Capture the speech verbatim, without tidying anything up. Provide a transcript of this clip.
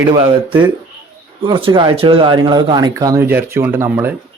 ഭാഗത്ത് കുറച്ച് കാഴ്ചകൾ കാര്യങ്ങളൊക്കെ കാണിക്കാമെന്ന് വിചാരിച്ചുകൊണ്ട് നമ്മൾ.